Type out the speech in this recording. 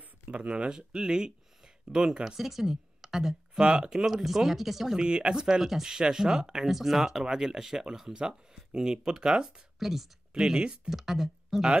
برنامج اللي Downcast. Sélectionné. Add. فكما قلت لكم في أسفل الشاشة عندنا أربعة ديال الأشياء ولا خمسة، يعني podcast، Playlist. Playlist، Add. Add.